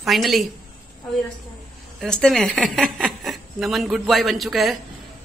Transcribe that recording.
Finally अभी रास्ते में। नमन गुड बॉय बन चुका है।